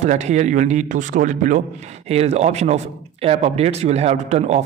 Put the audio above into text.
That here you will need to scroll it below. Here is the option of app updates. You will have to turn off.